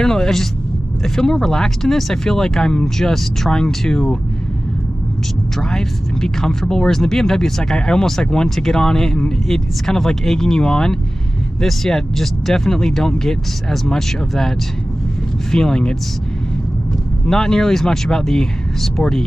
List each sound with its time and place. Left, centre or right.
0.0 s speech: centre
5.6 s speech: centre
15.5 s speech: centre
17.3 s speech: centre